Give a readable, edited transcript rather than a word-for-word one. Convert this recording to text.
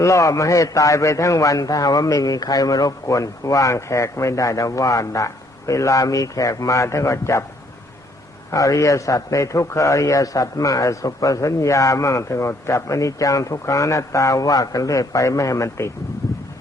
ล่อมาให้ตายไปทั้งวันถ้าหากว่าไม่มีใครมารบกวนว่างแขกไม่ได้แต่ว่าดะเวลามีแขกมาท่านก็จับ อริยสัจในทุกขอริยสัจมั่งอสุภสัญญามั่งท่านก็จับอนิจจังทุกขังอนัตตาว่ากันเรื่อยไปไม่ให้มันติด